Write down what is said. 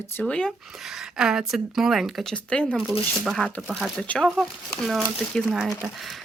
Працює. Це маленька частина, було ще багато-багато чого. Ну, такі, знаєте,